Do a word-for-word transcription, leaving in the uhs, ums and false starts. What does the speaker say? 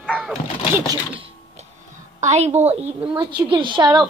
Get your... I will even let you get a shout out.